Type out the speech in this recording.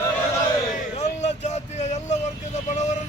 ಎಲ್ಲ ಜಾತಿಯ ಎಲ್ಲ ವರ್ಗದ ಬಡವರನ್ನು.